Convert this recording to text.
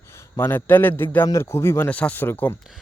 মানে তেলের দিক দিয়ে আপনার খুবই মানে সাশ্রয় কম।